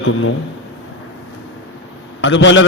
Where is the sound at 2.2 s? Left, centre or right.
Left.